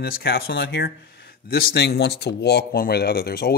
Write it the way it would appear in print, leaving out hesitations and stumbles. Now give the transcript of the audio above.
This castle nut here, this thing wants to walk one way or the other. There's always